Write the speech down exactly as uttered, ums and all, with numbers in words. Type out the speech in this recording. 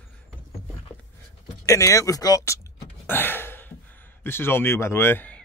In here we've got, this is all new by the way.